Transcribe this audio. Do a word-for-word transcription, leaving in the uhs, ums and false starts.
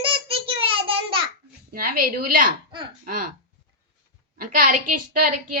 അടുത്തേക്ക് വരണ്ട. ഞാൻ വരൂല. ആ, അനക്ക് ആരൊക്കെ ഇഷ്ടം? ആരൊക്കെയാ?